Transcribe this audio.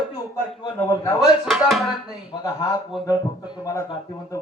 उपकार किंवा नवल नवल सुद्धा करत नाही. मग हा गोंधळ फक्त तुम्हाला जातीवंत.